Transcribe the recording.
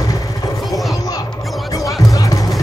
疯了！用完子弹。